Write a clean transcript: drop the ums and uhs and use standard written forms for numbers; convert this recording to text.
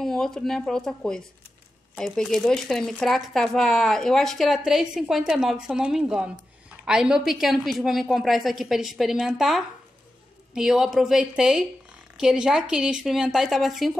Um outro, né, pra outra coisa. Aí eu peguei dois creme crack, tava, eu acho que era R$ 3,59, se eu não me engano. Aí meu pequeno pediu pra mim comprar isso aqui pra ele experimentar. E eu aproveitei que ele já queria experimentar e tava R$ 5.